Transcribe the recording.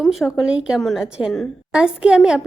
সকলেই কেমন আছেন? আজকে আমি।